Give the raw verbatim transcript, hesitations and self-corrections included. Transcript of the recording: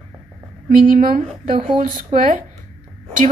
minimum the whole square.